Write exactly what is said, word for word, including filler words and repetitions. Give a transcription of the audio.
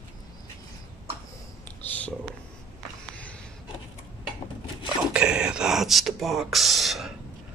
So, okay, that's the box.